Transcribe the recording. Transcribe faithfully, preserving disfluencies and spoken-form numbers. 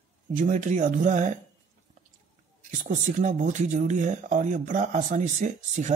Geometry अधूरा है, इसको सीखना बहुत ही ज़रूरी है और ये बड़ा आसानी से सीखा।